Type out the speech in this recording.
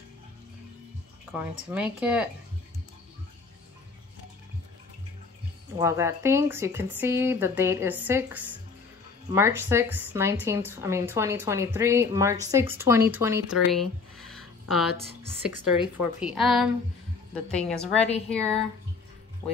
Going to make it. While that thinks, you can see the date is March 6, 2023, March 6, 2023 at 6:34 p.m. The thing is ready here. We